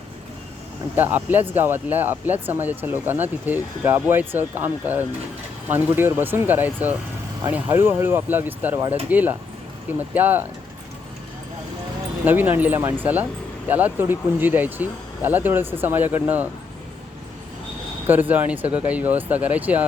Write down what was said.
आणि त्या आपल्याच गावातल्या आपल्याच समाजाच्या लोकांना तिथे राबवायचं काम, मानगुटीवर बसून करायचं. आणि हळूहळू आपला विस्तार वाढत गेला की मग त्या नवीन आणलेल्या माणसाला त्याला थोडी पुंजी द्यायची, त्याला थोडंसं समाजाकडनं कर्ज आणि सगळं काही व्यवस्था करायची.